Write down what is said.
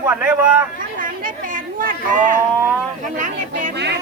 งวดเลยวะ ข้างหลังได้8งวด อ๋อ ข้างหลังได้8งวด